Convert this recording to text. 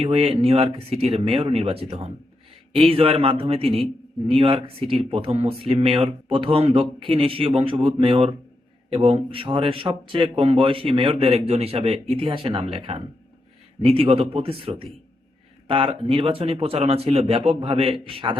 হয়ে new York সিটির mayor নির্বাচিত হন। এই জয়ের মাধ্যমে তিনি নিউ ইয়র্ক সিটির প্রথম মুসলিম মেয়র, প্রথম দক্ষিণ এশীয় বংশোদ্ভূত মেয়র এবং শহরের সবচেয়ে কম বয়সী মেয়রদের একজন হিসাবে ইতিহাসে নাম লেখান। নীতিগত প্রতিশ্রুতি। তার নির্বাচনী প্রচারণা ছিল ব্যাপকভাবে।